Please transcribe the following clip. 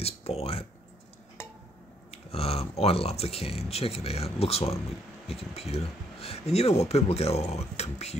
Buy it. I love the can. Check it out. It looks like my computer. And you know what? People go, oh, computer.